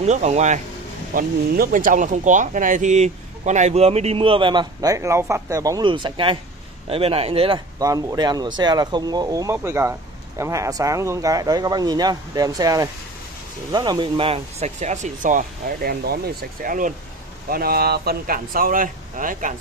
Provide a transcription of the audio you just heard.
Nước ở ngoài, còn nước bên trong là không có. Cái này thì con này vừa mới đi mưa về mà. Đấy, lau phát bóng lừ sạch ngay. Đấy, bên này cũng thế này, toàn bộ đèn của xe là không có ố mốc gì cả. Em hạ sáng xuống cái. Đấy các bác nhìn nhá, đèn xe này rất là mịn màng, sạch sẽ xịn sò. Đấy, đèn đóm thì sạch sẽ luôn. Còn phần cản sau đây. Đấy, cản.